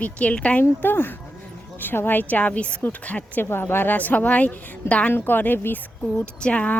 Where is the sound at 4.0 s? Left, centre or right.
Left.